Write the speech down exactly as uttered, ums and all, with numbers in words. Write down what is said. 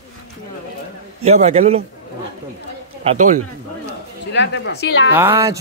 ¿Y para qué, Lulo? Atol. Chilate, pa. Chilate. Ah,